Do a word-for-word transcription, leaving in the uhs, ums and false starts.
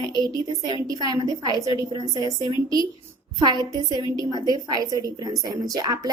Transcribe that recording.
Eighty ते seventy फायमध्ये फायचा difference आहे. Seventy five ते सेवन्टीमध्ये फायचा डिफरन्स आहे. म्हणजे आपल्या.